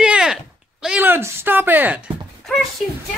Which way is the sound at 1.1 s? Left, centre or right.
Right.